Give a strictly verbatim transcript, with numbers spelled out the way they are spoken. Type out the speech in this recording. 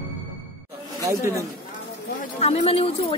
ଆମେମାନେ ହେଉଛୁ।